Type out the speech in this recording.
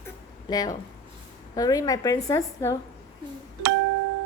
เร็ว Hurry, my princess เร็ว